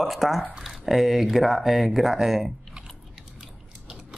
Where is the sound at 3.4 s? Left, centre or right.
Centre.